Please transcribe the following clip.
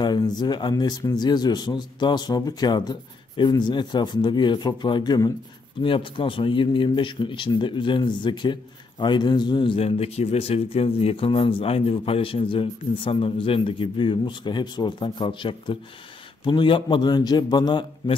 Tarihinizi ve anne isminizi yazıyorsunuz. Daha sonra bu kağıdı evinizin etrafında bir yere toprağa gömün. Bunu yaptıktan sonra 20-25 gün içinde üzerinizdeki, ailenizin üzerindeki ve sevdiklerinizin, yakınlarınızın, aynı evi paylaşan insanların üzerindeki büyü, muska hepsi ortadan kalkacaktır. Bunu yapmadan önce bana